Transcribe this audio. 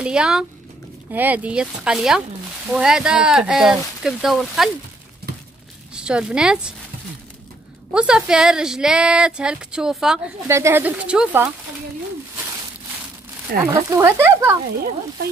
هذه هي التقليه، وهذا الكبده والقلب. شفتوا البنات؟ وصافي ها الرجلات، ها الكتوفه. بعد هادو الكتوفه نغسلوها دابا.